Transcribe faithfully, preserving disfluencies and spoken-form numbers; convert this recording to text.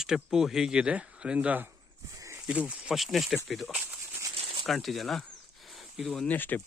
Step ಹೀಗಿದೆ. ಅಲ್ಲಿಂದ ಇದು ಫಸ್ಟ್ನೇ ಸ್ಟೆಪ್. ಇದು ಕಾಣ್ತಿದೆಯಲ್ಲ, ಇದು ಒಂದನೇ ಸ್ಟೆಪ್.